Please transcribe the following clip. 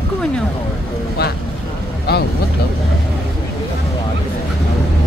Go on now. Wow. Oh, what the?